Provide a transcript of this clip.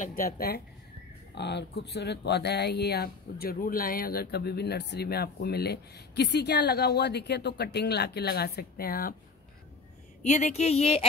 लग जाता है और खूबसूरत पौधा है ये। आप ज़रूर लाएं अगर कभी भी नर्सरी में आपको मिले। किसी के यहाँ लगा हुआ दिखे तो कटिंग ला के लगा सकते हैं आप। ये देखिए, ये।